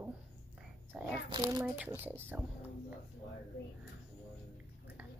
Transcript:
So I have two more choices. So.